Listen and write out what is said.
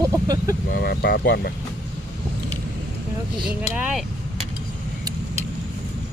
มามาปลาป้อนมา เรากินเองก็ได้